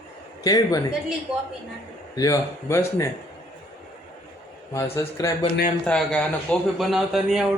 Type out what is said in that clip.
કેવી બની? કેટલી કોફી નાખી? લ્યો બસ ને, મારા સબસ્ક્રાઈબરને એમ થાય કે આને કોફી બનાવતા નહીં આવડે.